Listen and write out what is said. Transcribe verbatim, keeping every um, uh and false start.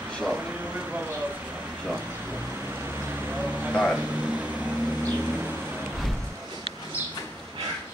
ان شاء الله. ان شاء الله. تعال.